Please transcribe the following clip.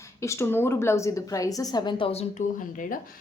ಇಷ್ಟು ಮೂರು ಬ್ಲೌಸಿದ್ದು ಪ್ರೈಸು 7200.